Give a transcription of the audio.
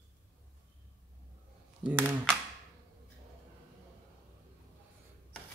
Gì nào?